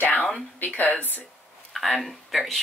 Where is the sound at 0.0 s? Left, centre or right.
Left.